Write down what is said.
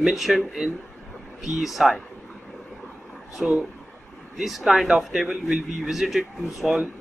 Mentioned in PSI. So this kind of table will be visited to solve.